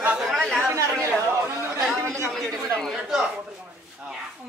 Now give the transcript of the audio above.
കേട്ടോ.